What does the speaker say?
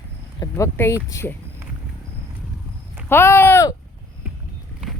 લગભગ તો ઈ જ છે. હો.